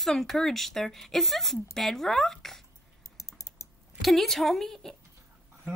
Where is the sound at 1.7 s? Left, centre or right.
Centre.